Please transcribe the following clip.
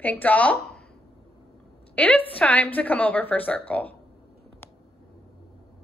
Pink doll, it is time to come over for circle.